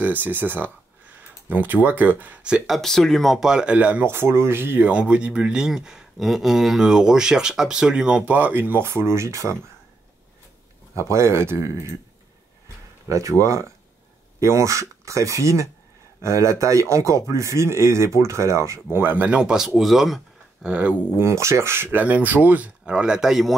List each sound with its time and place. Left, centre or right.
0.0 s speech: right; by 2.8 s centre
2.8 s speech: centre
3.3 s speech: centre
4.0 s speech: right
4.9 s speech: centre; by 9.6 s right
11.1 s speech: right
13.1 s speech: right
19.2 s speech: centre
20.6 s speech: centre
21.2 s speech: right
22.8 s speech: centre